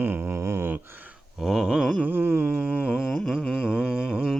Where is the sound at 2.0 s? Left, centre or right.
Right.